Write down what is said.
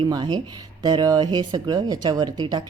आहे. तर हे सगळं याच्यावरती टाकलं.